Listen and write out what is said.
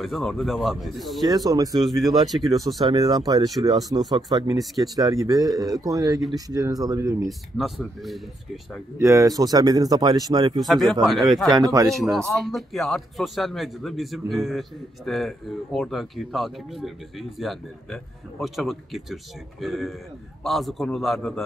O yüzden orada devam ediyor. Şeye sormak istiyoruz. Videolar çekiliyor, sosyal medyadan paylaşılıyor. Aslında ufak ufak mini skeçler gibi. Konuyla ilgili düşüncelerinizi alabilir miyiz? Nasıl skeçler gibi? Sosyal medyanızda paylaşımlar yapıyorsunuz efendim. Evet, kendi paylaşımlarınız. Anlık ya, artık sosyal medyada bizim işte oradaki takipçilerimizi, izleyenleri de hoşça vakit geçirsek. Bazı konularda da.